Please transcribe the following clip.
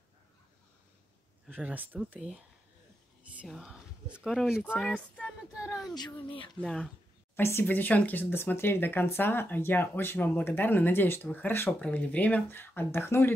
Уже растут и все. Скоро улетят. Скоро станут оранжевыми. Да. Спасибо, девчонки, что досмотрели до конца. Я очень вам благодарна. Надеюсь, что вы хорошо провели время, отдохнули.